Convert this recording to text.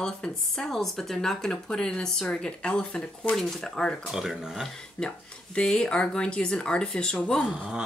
Elephant cells, but they're not going to put it in a surrogate elephant according to the article. Oh, they're not? No. They are going to use an artificial womb.